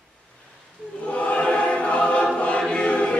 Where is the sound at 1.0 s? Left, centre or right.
Left.